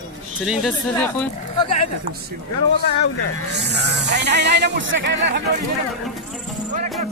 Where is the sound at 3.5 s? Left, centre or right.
Right.